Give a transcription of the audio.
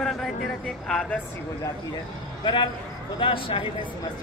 रहते रहते एक आदत सी हो जाती है। बहरहाल खुदा शाहिद है इस मस्जिद।